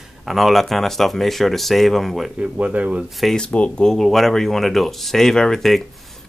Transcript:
and all that kind of stuff. Make sure to save them, whether it was Facebook, Google, whatever you want to do. Save everything.